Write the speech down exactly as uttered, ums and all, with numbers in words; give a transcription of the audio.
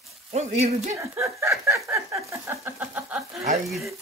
어, 왜 이러지? 아, 이게.